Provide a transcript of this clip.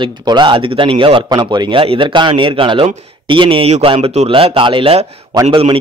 போல அதுக்கு தான் நீங்கள் ஒர்க் பண்ண போறீங்க. இதற்கான நேர்காணலும் TNAU கோயம்புத்தூரில் காலையில் 9 மணிக்கு.